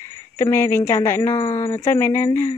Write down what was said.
Tus me viv ncaus ntawm no nws txoj me neej neeg.